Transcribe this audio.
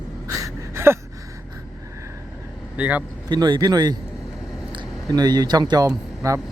ดีครับ พี่หนุ่ยพี่หนุ่ยพี่หนุ่ยอยู่ช่องจอมนะครับ